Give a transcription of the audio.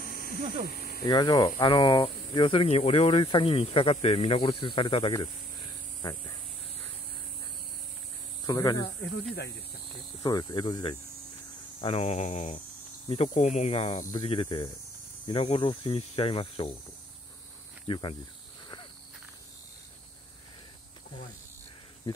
行きましょう。行きましょう。要するに、オレオレ詐欺に引っかかって皆殺しされただけです。はい。そんな感じです。江戸時代でしたっけ？そうです、江戸時代です。水戸黄門が無事切れて、皆殺しにしちゃいましょう、という感じです。怖い。水